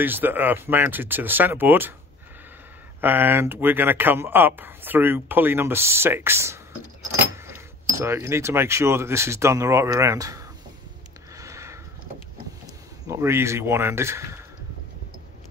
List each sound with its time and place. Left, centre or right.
0.0 s speech: centre
3.0 s speech: centre
8.0 s speech: centre
11.3 s a sound: centre
13.0 s speech: centre